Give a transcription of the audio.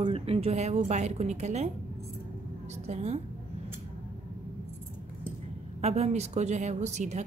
जो है वो बाहर को निकल आए इस तरह। अब हम इसको जो है वो सीधा।